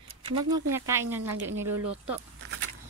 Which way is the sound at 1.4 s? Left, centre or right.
Right.